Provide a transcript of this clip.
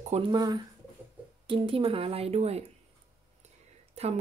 ขนมากินที่มหาลัยด้วย ทำ